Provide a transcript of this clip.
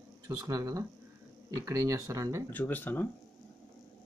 చూసుకున్నారు కదా, ఇక్కడ ఏం చేస్తారంటే చూపిస్తాను.